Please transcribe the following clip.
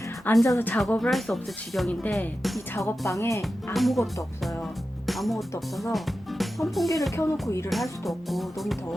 앉아서 작업을 할 수 없을 지경인데 이 작업방에 아무것도 없어요. 아무것도 없어서 선풍기를 켜놓고 일을 할 수도 없고 너무 더워.